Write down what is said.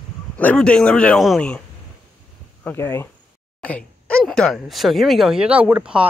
Labor Day, Labor Day only. Okay. Okay, and done. So here we go. Here's our water pot.